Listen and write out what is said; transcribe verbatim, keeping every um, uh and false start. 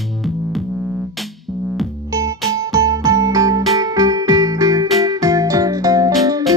(no speech)